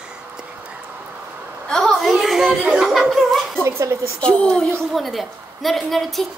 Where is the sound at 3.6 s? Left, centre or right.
Right.